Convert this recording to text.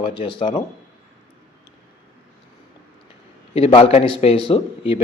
Cover చేస్తాను. ఇది balcony space. ఈ.